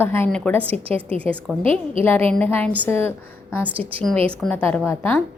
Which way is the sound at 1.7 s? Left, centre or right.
Right.